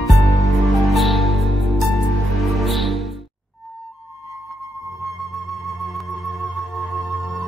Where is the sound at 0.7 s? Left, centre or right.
Centre.